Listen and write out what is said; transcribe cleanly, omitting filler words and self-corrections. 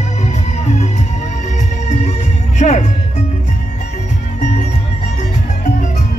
Sure.